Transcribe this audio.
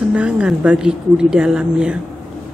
Kesenangan bagiku di dalamnya.